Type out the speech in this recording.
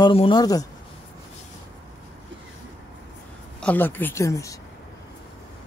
Monar da. Allah göstermez.